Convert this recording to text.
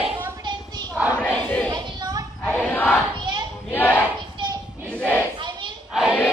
Competency. I will not fear mistakes. I will.